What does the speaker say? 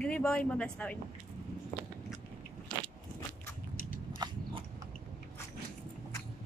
Bawah 15 tahun.